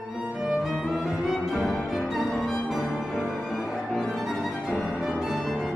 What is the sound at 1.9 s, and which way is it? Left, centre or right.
Music, centre.